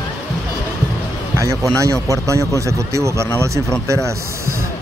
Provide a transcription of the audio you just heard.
Año con año, cuarto año consecutivo, Carnaval Sin Fronteras.